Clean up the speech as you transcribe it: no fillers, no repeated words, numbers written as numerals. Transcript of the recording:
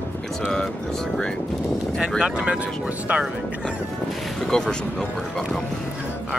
It's a great And not to mention we're starving. Could go for some milk right about now. All